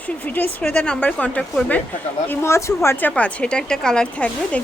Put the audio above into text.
Video স্ক্রিনে number contact করবেন, imo আছে, হোয়াটসঅ্যাপ আছে। এটা একটা কালার থাকবে।